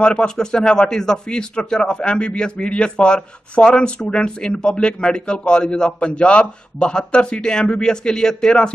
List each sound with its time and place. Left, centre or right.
0.0 s a man's voice: centre